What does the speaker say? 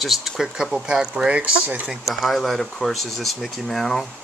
Just a quick couple pack breaks. I think the highlight, of course, is this Mickey Mantle.